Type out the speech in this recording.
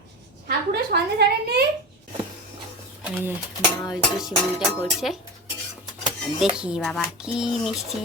ঠাকুরের সন্দেশ আনেননি? মা ওই যে সিমুইটা করছে, দেখি বাবা কি মিষ্টি।